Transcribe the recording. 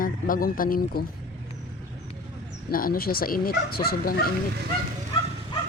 Bagong tanim ko. Na ano siya sa init. So sobrang init.